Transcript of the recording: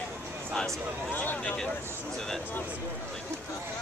So like you can make it so that like.